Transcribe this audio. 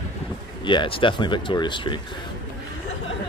Yeah, it's definitely Victoria Street.